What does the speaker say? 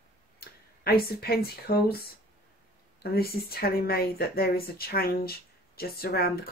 Ace of Pentacles, and this is telling me that there is a change just around the